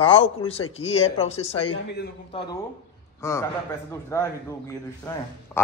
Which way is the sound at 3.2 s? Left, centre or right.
Centre.